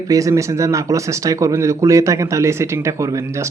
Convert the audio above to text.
পেজে মেসেঞ্জার না খোলার চেষ্টাই করবেন, যদি খুলে থাকেন তাহলে এই সেটিংটা করবেন। জাস্ট।